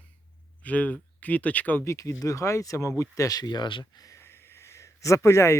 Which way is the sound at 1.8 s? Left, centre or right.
Left.